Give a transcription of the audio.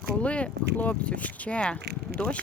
Коли хлопцю ще до